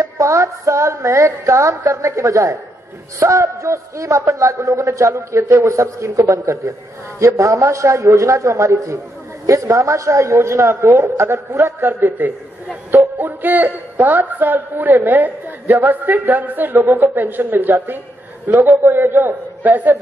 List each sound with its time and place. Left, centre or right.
0.0 s a sound: right
1.9 s a woman's voice: right
12.2 s speech: right